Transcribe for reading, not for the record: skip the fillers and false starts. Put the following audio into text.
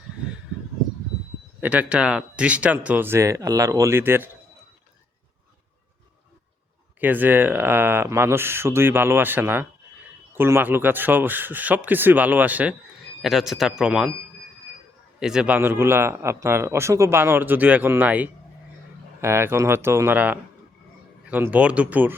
এটা একটা দৃষ্টান্ত যে আল্লাহর ওলিদের কে যে মানুষ শুধুই ভালোবাসে না, কুল মাখলুকাত সব কিছুই ভালোবাসে, এটা হচ্ছে তার প্রমাণ। এই যে বানরগুলা আপনার অসংখ্য বানর যদিও এখন নাই, এখন হয়তো ওনারা এখন ভর দুপুর।